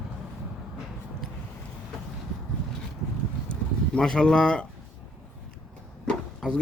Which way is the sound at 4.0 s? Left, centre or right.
Centre.